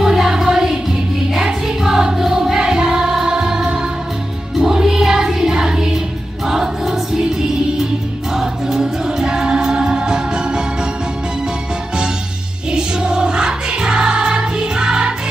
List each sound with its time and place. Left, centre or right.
0.0 s music: centre
6.4 s choir: centre
8.4 s music: centre
12.7 s music: right